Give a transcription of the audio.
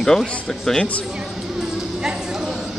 Ghost, tak to nic.